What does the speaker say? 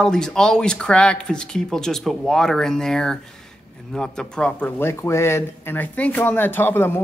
These always crack because people just put water in there and not the proper liquid. And I think on that top of the